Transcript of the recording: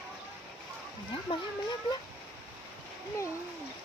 มาแล้วมาแล้วมาแล้วมาแล้ว นี่